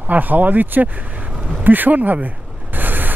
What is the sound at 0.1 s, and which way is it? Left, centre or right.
Speech, right.